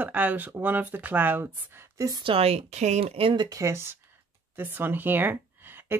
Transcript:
Out one of the clouds. This die came in the kit, this one here. It